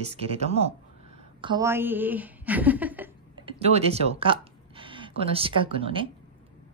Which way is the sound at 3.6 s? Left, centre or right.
Centre.